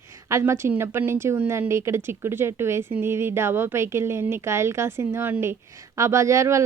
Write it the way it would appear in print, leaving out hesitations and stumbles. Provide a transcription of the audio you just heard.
అది మా చిన్నప్పటి నుంచి ఉందండి. ఇక్కడ చిక్కుడు చెట్టు వేసింది. ఇది డాబా పైకి వెళ్ళి ఎన్ని కాయలు కాసిందో అండి. ఆ బజార్ వాళ్ళ.